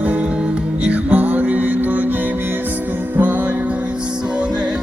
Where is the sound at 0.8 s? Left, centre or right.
Right.